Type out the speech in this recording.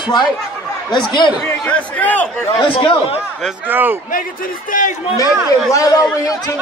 Right? Let's get it. Let's go. Let's go. Let's go. Make it to the stage, man. Make it right over here to